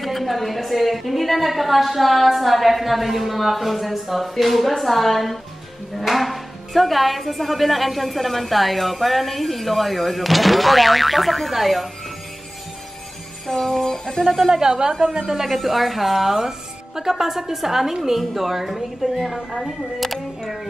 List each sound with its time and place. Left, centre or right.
0.0 s speech: centre
13.5 s music: centre
14.2 s speech: centre
14.5 s a woman's voice: right
15.4 s a woman's voice: centre
19.3 s a woman's voice: centre
20.0 s speech: centre